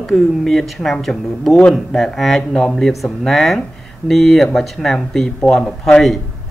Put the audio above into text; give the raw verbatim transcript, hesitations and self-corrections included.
គឺមានឆ្នាំចំនួនបួនដែលអាចនាំលាភសំណាងនាបើឆ្នាំពីរពាន់ម្ភៃ។